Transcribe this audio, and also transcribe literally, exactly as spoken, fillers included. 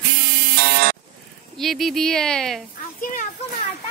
ये दीदी है।